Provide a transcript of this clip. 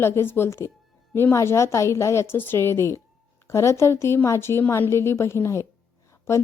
लगेच बोलते, मी माझ्या ताईला याचं श्रेय देईल. खरं तर ती माझी मानलेली बहीण आहे, पण.